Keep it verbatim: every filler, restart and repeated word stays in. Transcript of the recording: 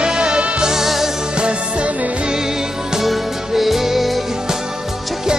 Fel, ez szemünk úgy, mint rég, csak.